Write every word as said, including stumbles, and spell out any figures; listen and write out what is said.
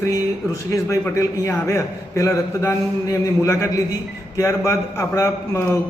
શ્રી ઋષિકેશભાઈ પટેલ અહીંયા આવ્યા પહેલાં રક્તદાનની એમની મુલાકાત લીધી. ત્યારબાદ આપણા અ,